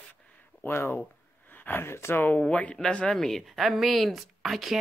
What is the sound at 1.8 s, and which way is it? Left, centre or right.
Speech, left.